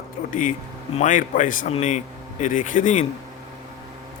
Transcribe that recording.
পাত্রটি মায়ের পায়ের সামনে রেখে দিন।